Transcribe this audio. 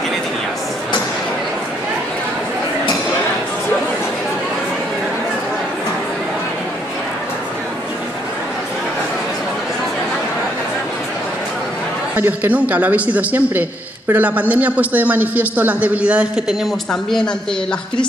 Tiene líneas. Que nunca, lo habéis sido siempre, pero la pandemia ha puesto de manifiesto las debilidades que tenemos también ante las crisis.